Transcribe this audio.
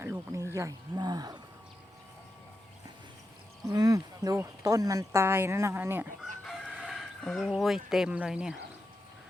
ลูกนี้ใหญ่มาก ดูต้นมันตายแล้วนะคะเนี่ย โอ้ยเต็มเลยเนี่ย